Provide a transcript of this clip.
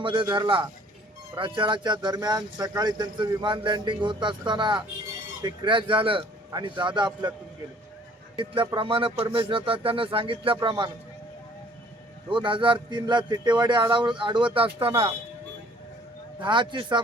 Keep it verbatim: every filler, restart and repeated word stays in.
मध्ये धरला. प्रचाराच्या दरम्यान सकाळी त्यांचं विमान लँडिंग होत असताना ते क्रॅश झालं आणि दादा आपल्यातून गेले. सांगितल्याप्रमाणे, परमेश्वर तात्यांना सांगितल्याप्रमाणे दोन हजार तीनला तिटेवाडी अडव अडवत असताना दहाची सभा.